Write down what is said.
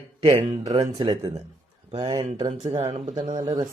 എൻട്രൻസിലെത്തുന്നത്. അപ്പോൾ ആ എൻട്രൻസ് കാണുമ്പോൾ തന്നെ നല്ല രസം.